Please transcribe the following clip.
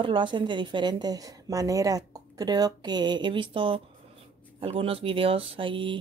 Lo hacen de diferentes maneras. Creo que he visto algunos videos ahí.